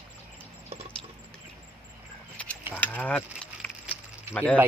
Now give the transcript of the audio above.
ปาด มาเด้อ